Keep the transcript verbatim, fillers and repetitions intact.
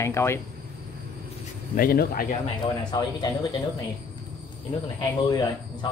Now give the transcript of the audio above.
Bạn coi, để cho nước lại cho các bạn coi nè, so với cái chai nước, cái chai nước này, chai nước này hai mươi rồi, so.